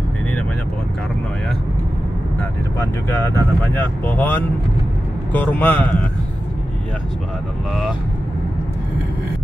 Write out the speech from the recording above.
Ini namanya pohon karno ya. Nah, di depan juga ada namanya pohon kurma. Iya, subhanallah.